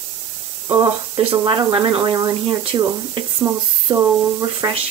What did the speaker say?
Oh, there's a lot of lemon oil in here too. It smells so refreshing.